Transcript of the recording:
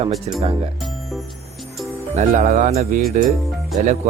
அமைச்சிருக்காங்க. நல்ல அழகான வீடு, விலை.